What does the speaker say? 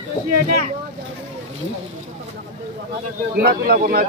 ସୁନା ଚୁଲା ବନା।